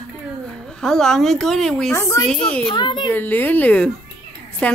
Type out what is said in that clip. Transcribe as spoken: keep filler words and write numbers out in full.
How long ago did we see your Lulu? Stand.